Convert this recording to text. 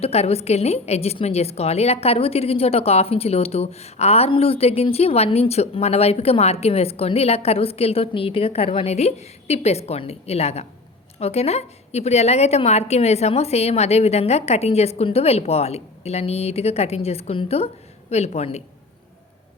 Curve స్కేల్ని adjustment చేసుకోవాలి. ఇలా curve తిరిగిన చోట ఒక హాఫ్ ఇంచ్ లోతు, ఆర్మ్ లూజ్ తగ్గించి 1 ఇంచ్ మన వైపుకి మార్కింగ్ వేసుకోండి. ఇలా కర్వ్ స్కేల్ తోటి నీట్గా కర్వ్ అనేది తిప్పేసుకోండి ఇలాగా. ఓకేనా? ఇప్పుడు ఎలాగైతే మార్కింగ్ వేసామో సేమ్ అదే విధంగా కటింగ్ చేసుకుంటూ వెళ్ళిపోవాలి. ఇలా నీట్గా కటింగ్ చేసుకుంటూ వెళ్ళిపోండి.